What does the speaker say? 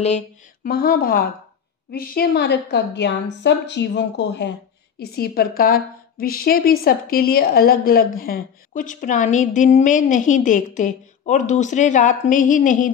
बोले, महाभाग, विषय मार्ग का ज्ञान सब जीवों को है। इसी प्रकार विषय भी सबके लिए अलग अलग हैं। कुछ प्राणी दिन में नहीं देखते और दूसरे रात में ही नहीं।